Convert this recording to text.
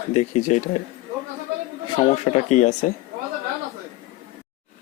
দেখি যে এটা সমস্যাটা কি আছে।